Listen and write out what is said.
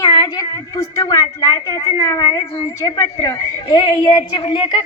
आज एक पुस्तक वाचलं आहे, त्याचे नाव आहे जुईचे पत्र. याचे लेखक.